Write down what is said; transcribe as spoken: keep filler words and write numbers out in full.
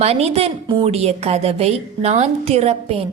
மனிதன் மூடிய கதவை நான் திறப்பேன்.